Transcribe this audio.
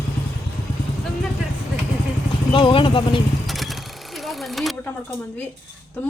ಸುಮ್ಮನೆ ತಿರ್ಗಿಸಿದೆ. ಬಾ, ಹೋಗೋಣ ಬಾ ಮನೆಗೆ. ಇವಾಗ ಬಂದ್ವಿ, ಊಟ ಮಾಡ್ಕೊಂಡ್ ಬಂದ್ವಿ. ತುಂಬ.